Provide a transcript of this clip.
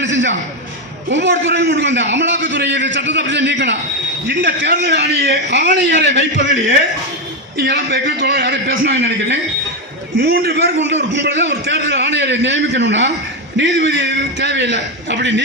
செஞ்சான்? ஒவ்வொரு துறையும் கொண்டு வந்தான். அமலாக்கத்துறையை சட்டத்தை அப்படி நீக்கணும். இந்த தேர்தல் ஆணையரை வைப்பதிலேயே நீங்க எல்லாம் ஏற்கனவே தோழர் யாரும் பேசினாங்கன்னு நினைக்கிறேன். 3 பேர் கொண்ட ஒரு கும்பல் தான் ஒரு தேர்தல் ஆணையரை நியமிக்கணும்னா நீதிபதி தேவையில்லை. அப்படி.